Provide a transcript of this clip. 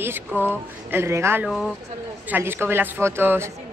Disco, el regalo, o sea, el disco ve las fotos.